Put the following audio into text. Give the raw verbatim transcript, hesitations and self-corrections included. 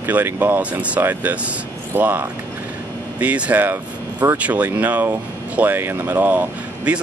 Circulating balls inside this block. These have virtually no play in them at all. These